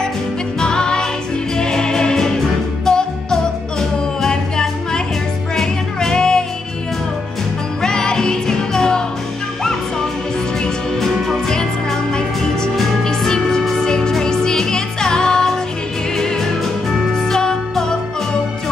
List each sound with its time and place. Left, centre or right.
0.6 s music: centre
7.8 s music: centre
11.4 s music: centre